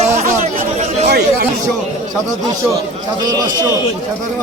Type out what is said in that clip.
7200, 7200, 7500, 7500।